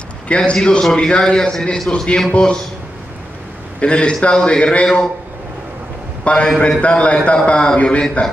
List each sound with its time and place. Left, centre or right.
0.3 s a man's voice: centre
3.8 s a man's voice: left
6.2 s a man's voice: centre